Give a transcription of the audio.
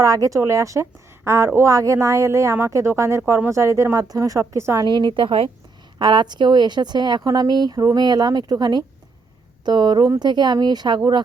আগে চলে আসে, আর ও আগে না এলে আমাকে দোকানের কর্মচারীদের মাধ্যমে সব কিছু আনিয়ে নিতে হয়। আর আজকে ও এসেছে। এখন আমি রুমে এলাম একটুখানি। তো রুম থেকে আমি সাগু।